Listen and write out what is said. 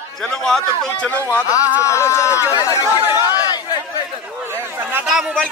चलो वहां तक तो चलो, वहां तक। सन्नाटा मोबाइल।